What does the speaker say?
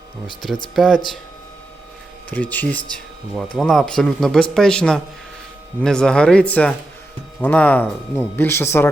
Ось 35, 36 Вт. Вона абсолютно безпечна, не загориться. Вона, ну, більше 40.